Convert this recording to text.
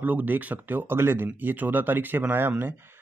लोग देख सकते हो अगले दिन, ये 14 तारीख से बनाया हमने।